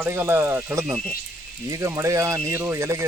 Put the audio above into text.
ಮಳೆಗಾಲ ಕಳೆದ ನಂತರ ಈಗ ಮಳೆಯ ನೀರು ಎಲೆಗೆ.